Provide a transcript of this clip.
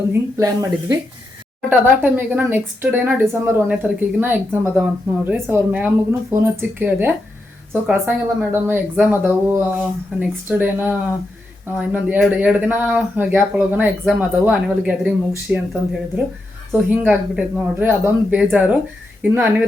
ಹಿಂಗೆ ಪ್ಲ್ಯಾನ್ ಮಾಡಿದ್ವಿ. ಬಟ್ ಅದ ಟೈಮಿಗೆ ನೆಕ್ಸ್ಟ್ ಡೇನ ಡಿಸೆಂಬರ್ 1ನೇ ತಾರೀಕಿಗೆ ಎಕ್ಸಾಮ್ ಅದಾವಂತ ನೋಡ್ರಿ. ಸೊ ಅವ್ರ ಮ್ಯಾಮ್ಗೂ ಫೋನ್ ಹಚ್ಚಿ ಕೇಳಿದೆ. ಸೊ ಕಳ್ಸಂಗಿಲ್ಲ ಮೇಡಮ್, ಎಕ್ಸಾಮ್ ಅದಾವು, ನೆಕ್ಸ್ಟ್ ಡೇನ ಇನ್ನೊಂದು 2 ದಿನ ಗ್ಯಾಪ್ ಒಳಗನ ಎಕ್ಸಾಮ್ ಅದಾವು, ಆ್ಯನ್ಯುವಲ್ ಗ್ಯಾದರಿಂಗ್ ಮುಗಿಸಿ ಅಂತಂದು ಹೇಳಿದ್ರು. ಸೊ ಹಿಂಗಾಗ್ಬಿಟ್ಟೈತೆ ನೋಡ್ರಿ, ಅದೊಂದು ಬೇಜಾರು. ಇನ್ನು ಆ್ಯನ್ಯುವಲ್.